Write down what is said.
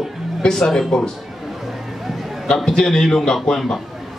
Pesa réponse. Kapitene Ilunga Kwemba.